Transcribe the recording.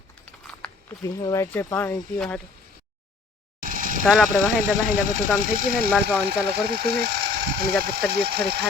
ભીહું વાટ છે પાણી પીવા હાટું. ચાલો, આપણે વાહિંદા વાહિંદા બધું કામ થઈ ગયું છે ને માલ પાવાનું ચાલુ કરી દીધું છે અને આપણે તબિયત થોડી.